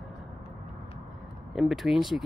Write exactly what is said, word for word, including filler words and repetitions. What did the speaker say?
In between so you can